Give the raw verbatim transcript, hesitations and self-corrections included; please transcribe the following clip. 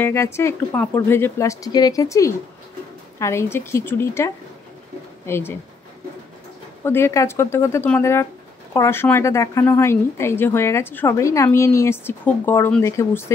গেছে, একটু পাঁপড় ভেজে প্লাস্টিকে রেখেছি। আর এই যে খিচুড়িটা, এই যে ওদিকে কাজ করতে করতে তোমাদের আর করার সময়টা দেখানো হয়নি, তাই যে হয়ে গেছে, সবেই নামিয়ে নিয়ে এসেছি। খুব গরম দেখে বুঝতে।